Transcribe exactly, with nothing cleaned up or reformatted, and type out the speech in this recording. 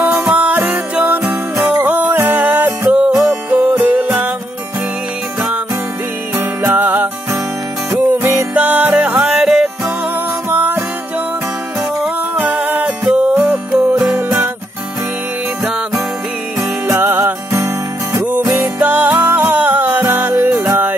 তোমার জন্য এত করলাম কি দাম দিলা তুমি তার, হায়রে তোমার জন্য এত করলাম কি দাম দিলা তুমি তার। আল্লাহ।